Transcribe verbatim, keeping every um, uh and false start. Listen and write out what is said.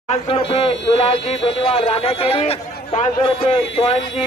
पाँच सौ रुपये विलास जी बेनीवाल रानाखेड़ी, पाँच सौ रुपये सोहन जी।